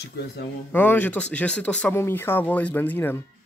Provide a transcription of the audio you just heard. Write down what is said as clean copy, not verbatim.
No, že si to samo míchá olej s benzínem.